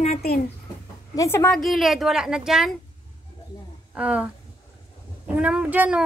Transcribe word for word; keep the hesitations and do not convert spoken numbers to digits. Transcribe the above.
Natin. Diyan sa mga gilid, wala na dyan. Oh. Tingnan mo dyan, oh.